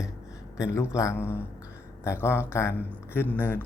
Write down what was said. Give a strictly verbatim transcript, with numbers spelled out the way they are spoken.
เป็นลูกรัง แต่ก็การขึ้นเนิน